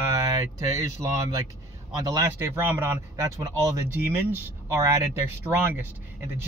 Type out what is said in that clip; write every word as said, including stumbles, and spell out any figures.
To Islam, like on the last day of Ramadan, that's when all the demons are at their strongest, and the